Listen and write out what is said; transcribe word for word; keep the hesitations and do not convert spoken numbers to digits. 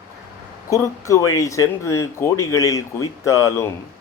குறுக்கு வழி சென்று கோடிகளில் குவித்தாலும்.